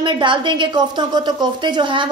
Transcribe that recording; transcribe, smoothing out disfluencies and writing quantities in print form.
में डाल देंगे कोफ्तों को, तो कोफ्ते जो हैं।